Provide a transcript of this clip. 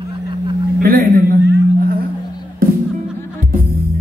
ไปเล่นหนึ่งมา